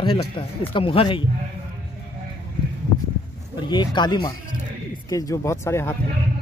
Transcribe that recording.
है लगता है, इसका मुहर है ये। और ये काली माँ, इसके जो बहुत सारे हाथ हैं।